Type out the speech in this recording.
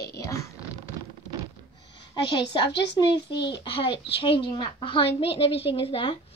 Okay, so I've just moved her changing mat behind me and everything is there.